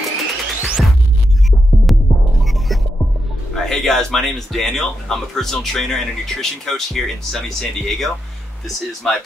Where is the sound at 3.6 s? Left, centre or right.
Centre.